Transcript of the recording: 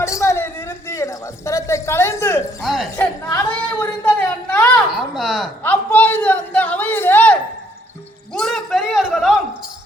அடிமலை நிறுத்தி என் வஸ்திரத்தை களைந்து என் நாடையை உரிந்தது அண்ணா. ஆமா. அப்பொழுது அந்த அவையிலே குரு பெரியவர்களும்